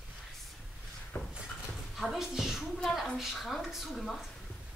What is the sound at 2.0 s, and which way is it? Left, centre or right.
A woman's voice, centre.